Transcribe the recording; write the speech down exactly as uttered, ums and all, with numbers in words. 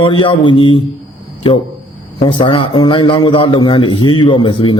မောရီးယားဝန်ကြီးချုပ်ဟွန်ဆန်ကအွန်လိုင်းလောင်းကစားလုပ်ငန်းတွေအရေးယူတော့မယ်ဆိုပြီး။